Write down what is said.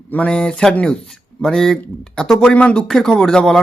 মানে sad news, মানে এত পরিমাণ দুঃখের খবর যা বলার।